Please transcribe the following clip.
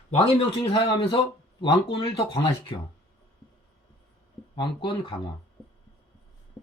왕의 명칭을 사용하면서 왕권을 더 강화시켜. 왕권 강화.